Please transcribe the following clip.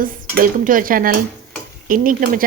Welcome to our channel. இன்றைக்கி நம்ம